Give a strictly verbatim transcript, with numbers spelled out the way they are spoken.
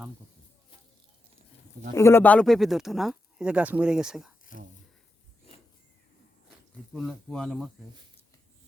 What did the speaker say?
এগুলো বালু পেঁপে ধরতো না, এই যে গাছ মরে গেছে। হ্যাঁ, তুয়ানে মরছে।